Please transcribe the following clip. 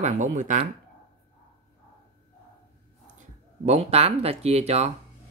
Bằng 48. 48 ta chia cho.